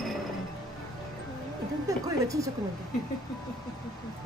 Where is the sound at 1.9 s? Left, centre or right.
Centre.